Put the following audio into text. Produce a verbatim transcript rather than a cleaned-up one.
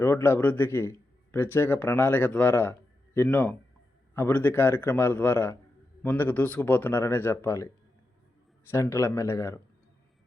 రోడ్ల అభివృద్ధికి ప్రత్యేక ప్రణాళిక ద్వారా ఎన్నో అభివృద్ధి కార్యక్రమాల ద్వారా ముందుకు దూసుకుపోతున్నారనే చెప్పాలి సెంట్రల్ ఎమ్మెల్యే గారు.